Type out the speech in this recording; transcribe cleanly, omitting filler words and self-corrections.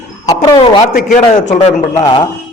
அப்புறம் ஒரு வார்த்தை கேட சொல்றாருன்னா,